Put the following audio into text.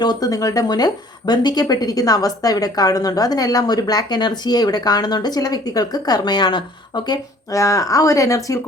Growth നിങ്ങളുടെ മുന്നിൽ ബന്ധിക്കപ്പെട്ടിരിക്കുന്ന അവസ്ഥ ഇവിടെ കാണുന്നുണ്ട്. അതിനെല്ലാം ഒരു ബ്ലാക്ക് എനർജിയെ ഇവിടെ കാണുന്നുണ്ട്. ചില വ്യക്തികൾക്ക് കർമ്മയാണ്. ഓക്കെ, ആ ഒരു എനർജിയിൽ.